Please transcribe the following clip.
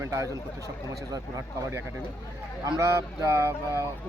আয়োজন করতে সক্ষম হয়েছে জয়পুরহাট কাবাডি একাডেমি। আমরা।